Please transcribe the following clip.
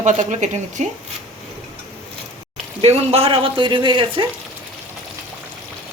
পাতাগুলো কেটে নিচ্ছি। বেগুন বাহার আবার তৈরি হয়ে গেছে।